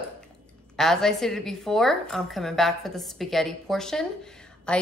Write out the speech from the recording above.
As I stated before, I'm coming back for the spaghetti portion. I